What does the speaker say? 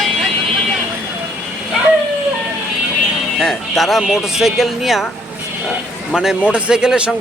হ্যাঁ, তারা মোটরসাইকেল নিয়ে মানে মোটরসাইকেলের সঙ্গে।